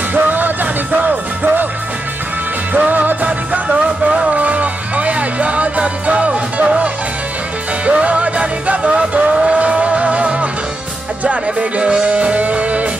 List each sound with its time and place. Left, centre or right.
0.1 s music: right
2.7 s music: right
7.8 s music: right